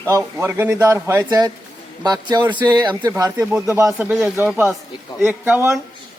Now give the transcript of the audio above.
वर्गणीदार व्हायचे आहेत. मागच्या वर्षी आमचे भारतीय बौद्ध महासभेचे जवळपास 51.